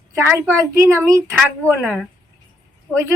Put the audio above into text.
4-5 দিন আমি থাকবো না, ওই।